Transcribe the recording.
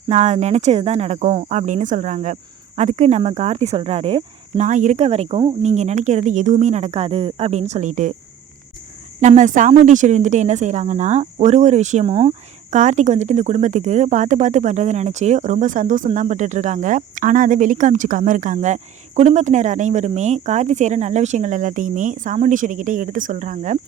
நான் நினச்சது தான் நடக்கும் அப்படின்னு சொல்கிறாங்க. அதுக்கு நம்ம கார்த்தி சொல்கிறாரு, நான் இருக்க வரைக்கும் நீங்கள் நினைக்கிறது எதுவுமே நடக்காது அப்படின்னு சொல்லிட்டு. நம்ம சாமுண்டீஸ்வரி வந்துட்டு என்ன செய்கிறாங்கன்னா, ஒரு ஒரு விஷயமும் கார்த்திக் வந்துட்டு இந்த குடும்பத்துக்கு பார்த்து பார்த்து பண்ணுறதை நினச்சி ரொம்ப சந்தோஷம் தான் பட்டுட்ருக்காங்க. ஆனால் அதை வெளிக்காமிச்சிக்காமல் இருக்காங்க. குடும்பத்தினர் அனைவருமே கார்த்தி செய்கிற நல்ல விஷயங்கள் எல்லாத்தையுமே சாமுண்டீஸ்வரி கிட்டே எடுத்து சொல்கிறாங்க.